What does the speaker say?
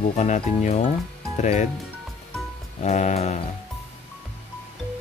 Subukan natin yung thread.